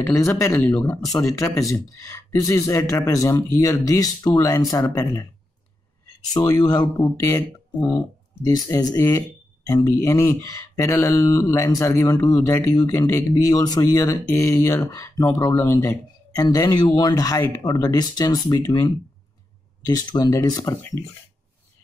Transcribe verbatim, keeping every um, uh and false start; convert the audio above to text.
Is a parallelogram, sorry, trapezium. This is a trapezium. Here these two lines are parallel. So you have to take uh, this as A and B. Any parallel lines are given to you, that you can take B also here, A here, no problem in that. And then you want height or the distance between these two, and that is perpendicular.